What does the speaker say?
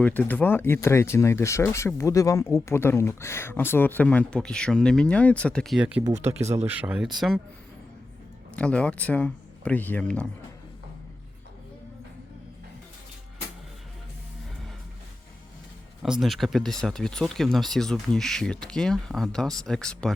Два і третій найдешевший буде вам у подарунок. Асортимент поки що не міняється, такий, як і був, так і залишається. Але акція приємна. Знижка 50% на всі зубні щітки Adidas Expert.